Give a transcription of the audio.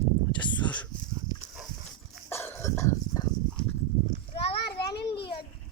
Cesur. Buralar benim diyor.